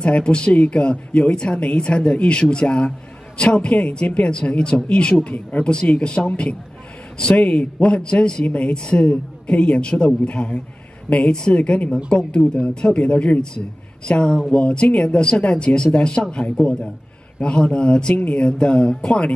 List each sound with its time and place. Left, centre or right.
0.0 s speech: left
7.4 s speech: left
8.5 s a woman's voice: left
8.7 s a woman's voice: left
18.1 s a woman's voice: left
18.5 s speech: left